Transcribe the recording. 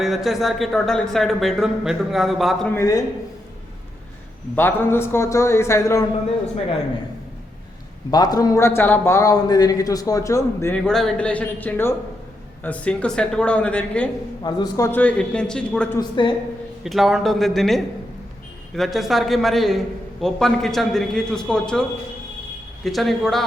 ఇది వచ్చేసరికి టోటల్ ఇటు side bedroom, bedroom కాదు బాత్రూమ్. ఇది బాత్రూమ్ చూసుకోవచ్చు, ఈ సైజులో ఉంటుంది. ఉస్మే కాయమే బాత్రూమ్ కూడా చాలా బాగా ఉంది. దీనికి చూసుకోవచ్చు, దీనికి కూడా వెంటిలేషన్ ఇచ్చిండు. సింక్ సెట్ కూడా ఉంది దీనికి. మరి చూసుకోవచ్చు, ఇటు నుంచి కూడా చూస్తే ఇట్లా ఉంటుంది దీన్ని. ఇది వచ్చేసరికి మరి ఓపెన్ కిచెన్ దీనికి చూసుకోవచ్చు. కిచెన్ కూడా.